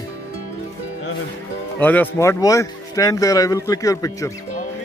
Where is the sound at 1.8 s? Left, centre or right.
Centre.